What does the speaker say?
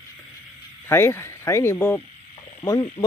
ไถนี่บ่